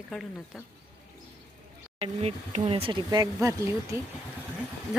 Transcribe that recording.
काढून आता ॲडमिट होण्यासाठी बॅग भरली होती.